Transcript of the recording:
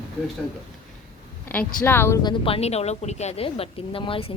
டேஸ்ட்டாக இருக்கும். ஆக்சுவலாக அவருக்கு வந்து பன்னீர் அவ்வளோ பிடிக்காது. பட் இந்த மாதிரி செஞ்சு.